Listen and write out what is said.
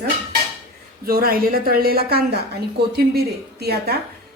जो राहिलेला तळलेला कांदा आणि कोथिंबीर आहे ती आता.